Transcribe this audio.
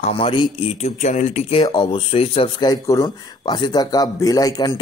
আমার এই ইউটিউব চ্যানেলটিকে অবশ্যই সাবস্ক্রাইব করুন, পাশে থাকা বেল আইকনটি।